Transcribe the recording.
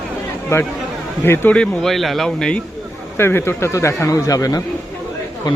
But ভেতরে mobile allow নেই, তাই ভেতরটা তো দেখানোও যাবে না। কোনো।